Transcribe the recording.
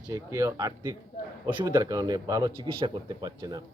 কেউ আর্থিক অসুবিধার কারণে ভালো চিকিৎসা করতে পারছে না।